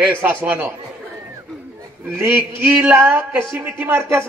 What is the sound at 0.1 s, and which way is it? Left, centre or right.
Speech, right.